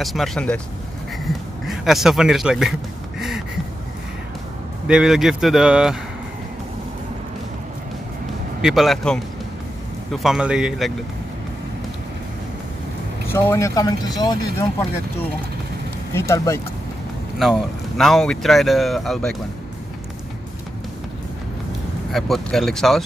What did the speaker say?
As merchandise, as souvenirs like that. They will give to the people at home, to family like that. So when you're coming to Saudi, don't forget to eat Albaik. No, now we try the Albaik one. I put garlic sauce.